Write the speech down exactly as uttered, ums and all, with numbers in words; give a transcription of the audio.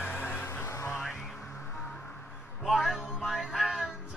Of mine, while my hands.